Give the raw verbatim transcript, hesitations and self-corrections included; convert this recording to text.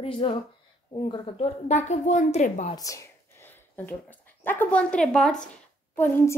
Priză, un încărcător. Dacă vă întrebați, întorc asta. Dacă vă întrebați, părinții